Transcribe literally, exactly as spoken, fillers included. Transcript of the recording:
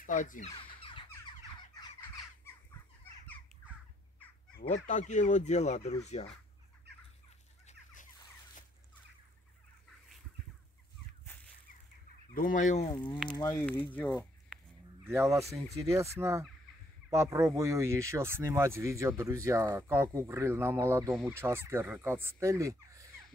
Один. Вот такие вот дела, друзья. Думаю, мои видео для вас интересно. Попробую еще снимать видео, друзья, как укрыл на молодом участке ркацители.